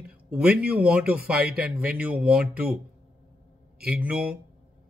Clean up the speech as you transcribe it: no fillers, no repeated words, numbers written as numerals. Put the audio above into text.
When you want to fight and when you want to ignore.